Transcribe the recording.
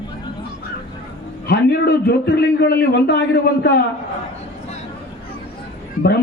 12 ಜ್ಯೋತಿರ್ಲಿಂಗಗಳಲ್ಲಿ ಒಂದಾಗಿರುವಂತ.